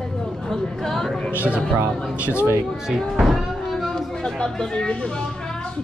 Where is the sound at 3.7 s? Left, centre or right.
Centre.